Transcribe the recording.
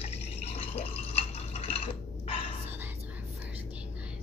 So that's our first game, guys.